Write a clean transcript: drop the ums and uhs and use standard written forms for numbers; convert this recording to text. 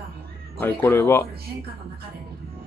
はい、これは。